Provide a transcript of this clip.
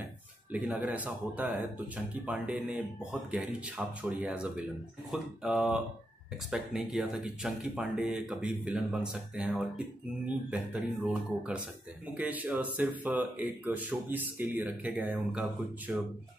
लेकिन अगर ऐसा होता है तो चंकी पांडे ने बहुत गहरी छाप छोड़ी है as a villain. खुद एक्सपेक्ट नहीं किया था कि चंकी पांडे कभी विलन बन सकते हैं और इतनी बेहतरीन रोल को कर सकते हैं। मुकेश सिर्फ एक शोपीस के लिए रखे गए हैं, उनका कुछ।